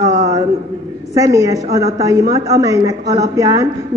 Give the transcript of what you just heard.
A személyes adataimat, amelynek alapján.